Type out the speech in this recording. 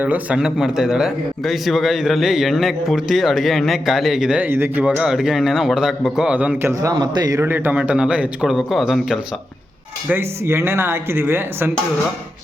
ಸಣ್ಣಕ್ಕೆ ಮಾಡ್ತಾ ಇದ್ದಾಳೆ. ಗೈಸ್, ಇವಾಗ ಇದರಲ್ಲಿ ಎಣ್ಣೆ ಪೂರ್ತಿ ಅಡುಗೆ ಎಣ್ಣೆ ಖಾಲಿಯಾಗಿದೆ. ಇದಕ್ಕೆ ಇವಾಗ ಅಡುಗೆ ಎಣ್ಣೆನ ಒಡೆದಾಕ್ಬೇಕು, ಅದೊಂದು ಕೆಲಸ. ಮತ್ತು ಈರುಳ್ಳಿ ಟೊಮೆಟೊನೆಲ್ಲ ಹೆಚ್ಕೊಡ್ಬೇಕು, ಅದೊಂದು ಕೆಲಸ. ಗೈಸ್, ಎಣ್ಣೆನ ಹಾಕಿದ್ದೀವಿ ಸನ್ಪ್ಯೂರು.